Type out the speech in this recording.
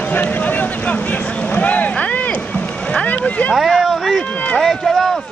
Allez, allez, vous y êtes. Allez, en rythme. Allez, cadence.